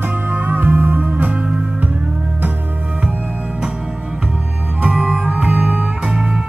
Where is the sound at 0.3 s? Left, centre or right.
Right.